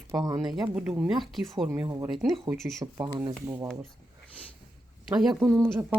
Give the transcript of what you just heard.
Погане. Я буду в м'якій формі говорити. Не хочу, щоб погане збувалося. А як воно може